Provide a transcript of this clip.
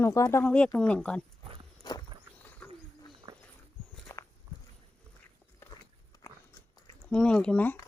หนูก็ต้องเรียกลุงเหน่งก่อน ลุงเหน่งอยู่ไหม?